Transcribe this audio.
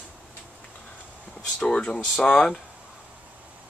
Have storage on the side.